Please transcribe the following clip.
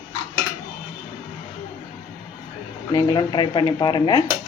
நீங்களும் ட்ரை பண்ணி பாருங்கள்.